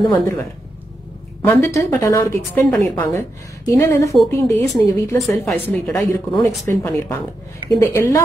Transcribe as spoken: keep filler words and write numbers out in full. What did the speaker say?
வந்துருவார். வந்துட்டு பட் ஆனா அவருக்கு எக்ஸ்பிளைன் பண்ணிருப்பாங்க, இன்னில இருந்து ஃபோர்டீன் டேஸ் நீங்க வீட்ல செல்ஃப் ஐசோலேட்டடா இருக்கணும்னு எக்ஸ்பிளைன் பண்ணிருப்பாங்க. இந்த எல்லா.